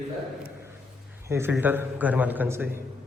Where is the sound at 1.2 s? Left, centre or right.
Centre.